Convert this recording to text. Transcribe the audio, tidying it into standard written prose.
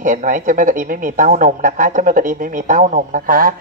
เห็นไหมเจ้าแม่กวนอิมไม่มีเต้านมนะคะเจ้าแม่กวนอิมไม่มีเต้านมนะคะ